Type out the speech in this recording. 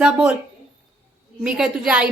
जा बोल, मी काय तुझी आई.